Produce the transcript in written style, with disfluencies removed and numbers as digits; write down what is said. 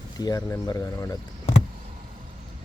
TR number కనబడద్దు.